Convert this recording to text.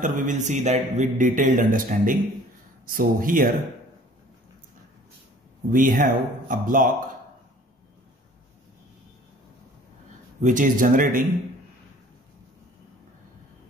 We will see that with detailed understanding. So here we have a block which is generating